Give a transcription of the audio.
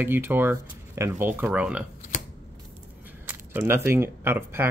Exeggutor, and Volcarona. So nothing out of pack.